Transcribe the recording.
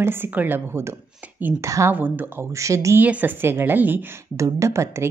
ಬಳಸಿಕೊಳ್ಳಬಹುದು. ಇಂತಹ ಒಂದು ಔಷಧೀಯ ಸಸ್ಯಗಳಲ್ಲಿ ದೊಡ್ಡಪತ್ರೆ.